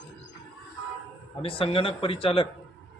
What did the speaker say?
आम्ही संगणक परिचालक.